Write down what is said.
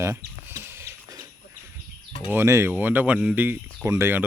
ഓന്റെ വണ്ടി കൊണ്ടുപോയി.